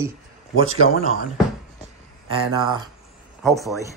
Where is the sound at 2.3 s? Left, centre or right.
Centre.